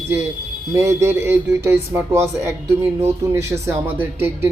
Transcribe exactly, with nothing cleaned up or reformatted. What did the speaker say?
যে মেয়েদের এই দুইটা স্মার্ট ওয়াচ একদমই নতুন এসেছে আমাদের টেকডেন।